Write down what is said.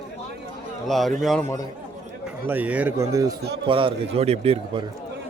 நல்லா அருமையான மாடுங்க. நல்லா ஏருக்கு வந்து சூப்பராக இருக்குது. ஜோடி எப்படி இருக்குது பாருங்க.